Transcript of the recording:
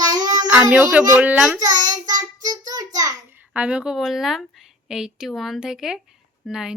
আমি ওকে বললাম 81 থেকে 9।